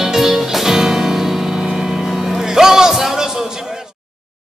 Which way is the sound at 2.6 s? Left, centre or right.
Centre.